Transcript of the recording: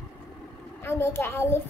I make an elephant.